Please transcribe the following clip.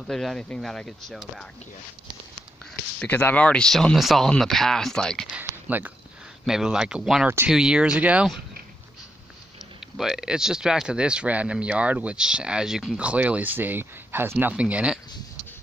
If there's anything that I could show back here. Because I've already shown this all in the past, like maybe like 1 or 2 years ago. But it's just back to this random yard, which, as you can clearly see, has nothing in it.